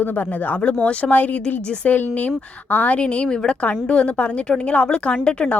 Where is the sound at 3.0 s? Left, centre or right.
Left.